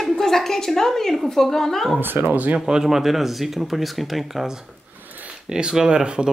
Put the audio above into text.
Com coisa quente não, menino, com fogão não? Um cerolzinho, cola de madeira zica, não podia esquentar em casa. E é isso, galera. Vou dar